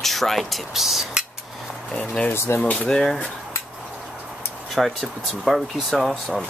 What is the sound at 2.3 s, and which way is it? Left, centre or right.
Speech, left.